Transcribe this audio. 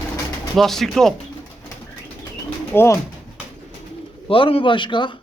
Plastik top. 10. Var mı başka?